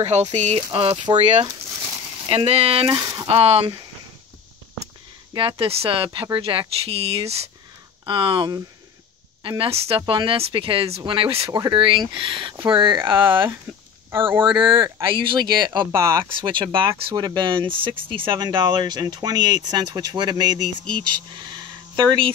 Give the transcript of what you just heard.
Healthy for you. And then got this pepperjack cheese. I messed up on this because when I was ordering for our order, I usually get a box, which a box would have been $67.28, which would have made these each 30.